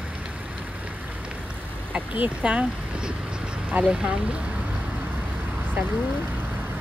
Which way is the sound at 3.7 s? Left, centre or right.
Right.